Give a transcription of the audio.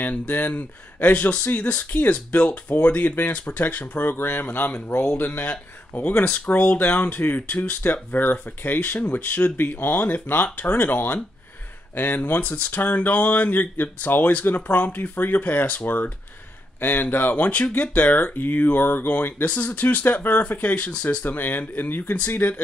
And then, as you'll see, this key is built for the Advanced Protection Program, and I'm enrolled in that. Well, we're going to scroll down to two-step verification, which should be on. If not, turn it on. And once it's turned on, it's always going to prompt you for your password. And once you get there, you are going, this is a two-step verification system, and you can see that.